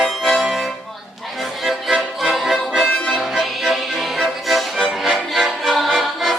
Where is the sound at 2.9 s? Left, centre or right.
Left.